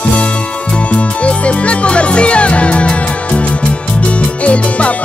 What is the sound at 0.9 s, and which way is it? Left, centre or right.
Music, left.